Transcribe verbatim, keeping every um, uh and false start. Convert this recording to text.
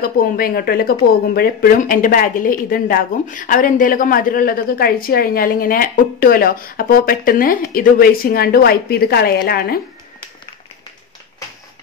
പോകുമ്പോൾ എങ്ങോട്ടേലൊക്കെ പോകുമ്പോഴെപ്പോഴും എന്റെ ബാഗിൽ ഇതുണ്ടാകും. അവരെന്തെങ്കിലുമൊക്കെ മധുരമുള്ളതൊക്കെ കഴിച്ചു കഴിഞ്ഞാൽ ഇങ്ങനെ ഒട്ടുമല്ലോ, അപ്പോൾ പെട്ടെന്ന് ഇത് ഉപയോഗിച്ചിങ്ങാണ്ട് വൈപ്പ് ചെയ്ത് കളയലാണ്.